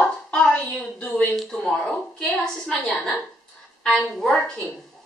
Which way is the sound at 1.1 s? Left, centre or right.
Centre.